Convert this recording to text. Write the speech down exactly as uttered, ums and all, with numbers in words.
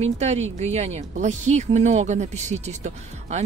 Комментарии Гаяне. Плохих много напишите, что.